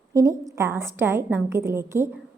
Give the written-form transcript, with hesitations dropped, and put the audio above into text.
ഇനി ലാസ്റ്റായി നമുക്കിതിലേക്ക്